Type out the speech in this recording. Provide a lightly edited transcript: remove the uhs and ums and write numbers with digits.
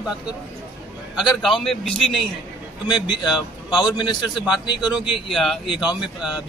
बात करूं? अगर गांव में बिजली नहीं है तो मैं पावर मिनिस्टर से बात नहीं करूं कि ये गांव में।